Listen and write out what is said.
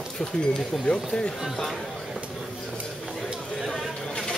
Figuur, die kom je ook tegen.